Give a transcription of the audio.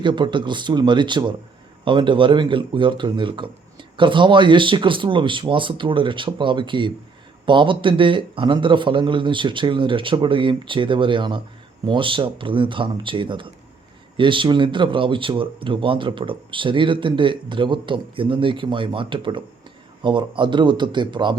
ക്രിസ്തുവിൽ മരിച്ചവർ അവന്റെ വരവിങ്കൽ ഉയർത്തെഴുന്നേൽക്കും. കർത്താവായ യേശു ക്രിസ്തുവുള്ള വിശ്വാസത്തിലൂടെ രക്ഷ പ്രാപിക്കുകയും പാപത്തിന്റെ അനന്തരഫലങ്ങളിൽ നിന്നും ശിക്ഷയിൽ നിന്ന് രക്ഷപ്പെടുകയും ചെയ്തവരെയാണ് മോശ പ്രതിനിധാനം ചെയ്യുന്നത്. യേശുവിൽ നിദ്ര പ്രാപിച്ചവർ രൂപാന്തരപ്പെടും. ശരീരത്തിന്റെ ദ്രവത്വം എന്നേക്കുമായി മാറ്റപ്പെടും. അവർ അദ്രവത്വത്തെ പ്രാപിക്കും.